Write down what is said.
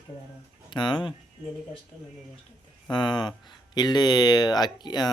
ಹಾಂ. ನಿನಗಷ್ಟು ನನಗಷ್ಟು. ಹಾಂ, ಇಲ್ಲಿ ಅಕ್ಕಿ.